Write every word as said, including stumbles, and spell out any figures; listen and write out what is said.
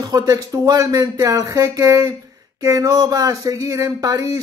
Dijo textualmente al jeque que no va a seguir en París.